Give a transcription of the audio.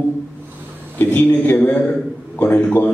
Que tiene que ver con el